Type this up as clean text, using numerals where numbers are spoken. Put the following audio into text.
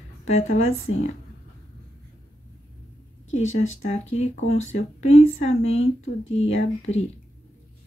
Pétalazinha. Que já está aqui com o seu pensamento de abrir.